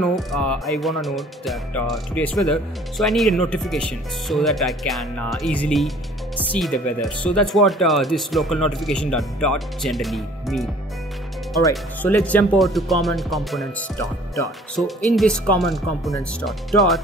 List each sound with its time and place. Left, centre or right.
0.0 s speech: centre
11.7 s speech: centre